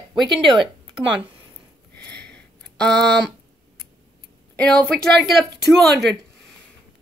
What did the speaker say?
We can do it. Come on. You know, if we try to get up to 200.